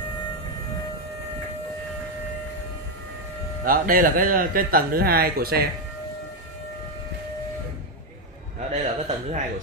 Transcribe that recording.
Đó, đây là cái tầng thứ hai của xe. Đó, đây là cái tầng thứ hai của.